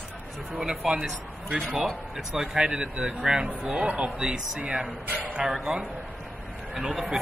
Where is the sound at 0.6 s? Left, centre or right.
Centre.